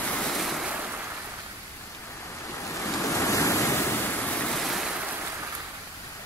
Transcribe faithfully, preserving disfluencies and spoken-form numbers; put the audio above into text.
(no speech)